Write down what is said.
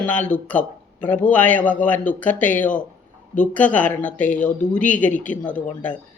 എന്നാൽ ദുഃഖം. പ്രഭുവായ ഭഗവാൻ ദുഃഖത്തെയോ ദുഃഖകാരണത്തെയോ ദൂരീകരിക്കുന്നതുകൊണ്ട്.